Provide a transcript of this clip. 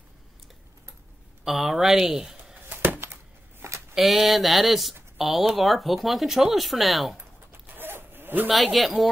Alrighty. And that is all of our Pokemon controllers for now. We might get more.